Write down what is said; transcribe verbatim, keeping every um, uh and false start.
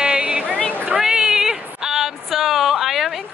Three. Um, so I am in